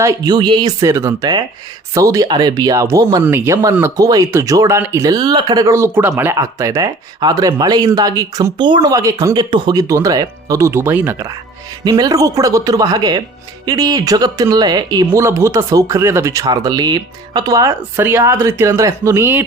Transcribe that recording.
UAE ಸೇರಿದಂತೆ Saudi Arabia, Oman, Yemen, Kuwait, Jordan ಇಲ್ಲೆಲ್ಲ ಕಡೆಗಳಲ್ಲೂ ಕೂಡ ಮಳೆ ಆಗ್ತಾ ಇದೆ. ಆದರೆ ಮಳೆಯಿಂದಾಗಿ ಸಂಪೂರ್ಣವಾಗಿ ಕಂಗೆಟ್ಟು ಹೋಗಿದ್ದು ಅಂದರೆ ಅದು ದುಬೈ ನಗರ. ನಿಮ್ಮೆಲ್ಲರಿಗೂ ಕೂಡ ಗೊತ್ತಿರುವ ಹಾಗೆ ಇಡೀ ಜಗತ್ತಿನಲ್ಲೇ ಈ ಮೂಲಭೂತ ಸೌಕರ್ಯದ ವಿಚಾರದಲ್ಲಿ ಅಥವಾ ಸರಿಯಾದ ರೀತಿಯಲ್ಲಿ ಅಂದರೆ ಒಂದು ನೀಟ್.